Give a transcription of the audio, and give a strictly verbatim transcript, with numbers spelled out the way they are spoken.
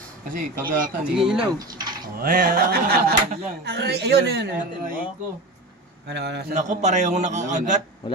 Kasi kagatan eh. Sige, ilaw. Oh, ayan. Aray, ayun, ayun, ayun. Aray ko. Ano, ano, Naku, parehong nakakagat. Wala.